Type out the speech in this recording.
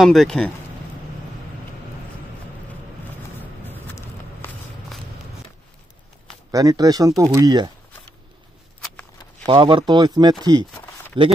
हम देखें, पेनिट्रेशन तो हुई है, पावर तो इसमें थी, लेकिन।